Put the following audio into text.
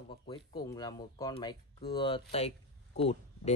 Và cuối cùng là một con máy cưa tay cụt.